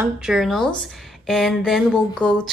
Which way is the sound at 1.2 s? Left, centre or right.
Centre.